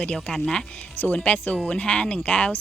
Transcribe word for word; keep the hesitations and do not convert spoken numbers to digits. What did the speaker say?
อร์เดียวกันนะ ศูนย์ แปด ศูนย์ ห้า หนึ่ง เก้า